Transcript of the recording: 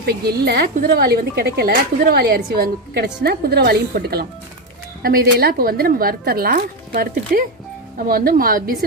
இப்போ இங்கே இல்லை, குதிரைவாலி வந்து கிடைக்கல. குதிரைவாலி அரிசி வந்து கிடைச்சுன்னா குதிரைவாலியும் போட்டுக்கலாம். நம்ம இதையெல்லாம் இப்போ வந்து நம்ம வறுத்தரலாம். வறுத்துட்டு நம்ம வந்து.